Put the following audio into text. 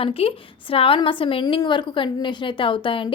మనకి శ్రావణ మాసం ఎండింగ్ వరకు కంటిన్యూషన్ అయితే అవుతాయండి.